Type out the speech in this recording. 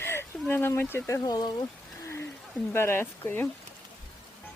Щоб не намочити голову під березкою.